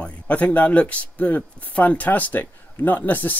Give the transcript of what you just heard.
I think that looks fantastic. Not necessarily.